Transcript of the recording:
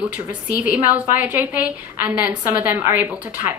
To receive emails via JPay, and then some of them are able to type